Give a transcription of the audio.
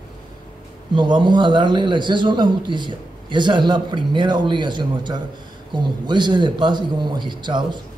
No vamos a darle el acceso a la justicia. Esa es la primera obligación nuestra como jueces de paz y como magistrados.